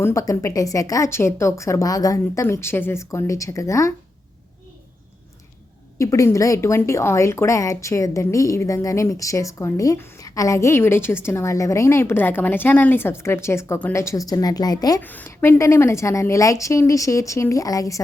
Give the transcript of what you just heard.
పక్కన పెట్టేశాక చేత్తో ఒకసారి బాగా అంతా మిక్స్ చేసేసుకోండి చక్కగా. ఇప్పుడు ఇందులో ఎటువంటి ఆయిల్ కూడా యాడ్ చేయొద్దండి, ఈ విధంగానే మిక్స్ చేసుకోండి. అలాగే ఈ వీడియో చూస్తున్న వాళ్ళు ఎవరైనా ఇప్పుడు దాకా మన ఛానల్ని సబ్స్క్రైబ్ చేసుకోకుండా చూస్తున్నట్లయితే వెంటనే మన ఛానల్ని లైక్ చేయండి, షేర్ చేయండి, అలాగే.